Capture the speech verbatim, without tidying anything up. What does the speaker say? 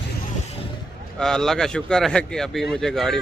अल्लाह का शुक्र है कि अभी मुझे गाड़ी।